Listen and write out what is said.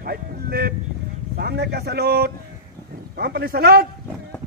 Right left, सामने का salute, company salute.